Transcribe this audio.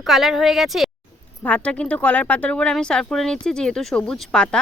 Colour হয়ে গেছে। ভাতটা কিন্তু কলার পাতার উপর আমি সার্ভ করে নিচ্ছি, যেহেতু সবুজ পাতা।